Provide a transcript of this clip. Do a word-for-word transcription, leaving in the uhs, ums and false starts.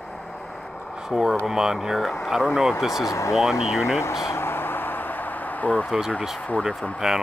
Four of them on here. I don't know if this is one unit or if those are just four different panels.